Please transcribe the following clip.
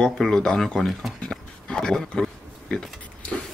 조각별로 나눌 거니까.